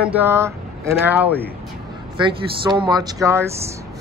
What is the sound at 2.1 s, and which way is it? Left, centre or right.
Speech, centre.